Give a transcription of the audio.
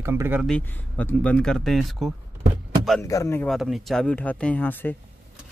Complete कर दी, बंद करते हैं इसको। बंद करने के बाद अपनी चाबी उठाते हैं यहाँ से।